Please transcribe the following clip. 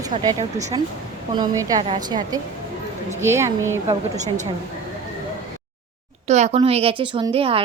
6টায় tuition, 15 minute আর আছে হাতে, গিয়ে আমি বাবুকে টিউশন ছাড়ব। তো এখন হয়ে গেছে সন্ধে, আর।